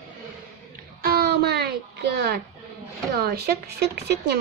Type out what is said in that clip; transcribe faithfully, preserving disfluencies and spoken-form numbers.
Oh my god. Rồi sức sức sức nha.